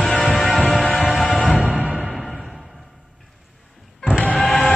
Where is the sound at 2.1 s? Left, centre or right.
Centre.